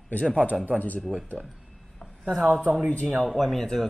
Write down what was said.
有些人怕斩断，其实不会断。那它要装滤镜，要外面的这个。